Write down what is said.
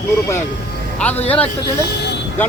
100 ರೂಪಾಯಿ ಆಗಿದೆ. ಅದು ಏನಾಗ್ತದೆ ಹೇಳಿ?